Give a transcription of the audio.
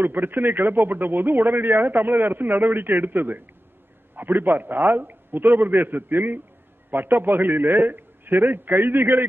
ஒரு பிரச்சனை கிளப்பப்பட்ட போது உடனடியாக தமிழக அரசு நடவடிக்கை எடுத்தது. அப்படி பார்த்தால் உத்தரப்பிரதேசத்தில் பட்டப்பகலிலே சிறை கைதிகளை